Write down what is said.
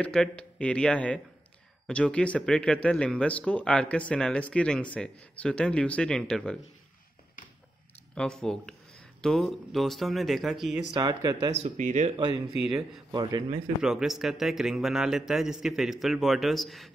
Cut area है जो कि सेपरेट करता है लिम्बस को आर्कस सेनालिस की रिंग से, सो होता है lucid interval of Vogt. तो दोस्तों हमने देखा कि ये स्टार्ट करता है सुपीरियर और इंफीरियर क्वाड्रेंट में, फिर प्रोग्रेस करता है, एक रिंग बना लेता है जिसके पेरिफेरल बॉर्डर्स।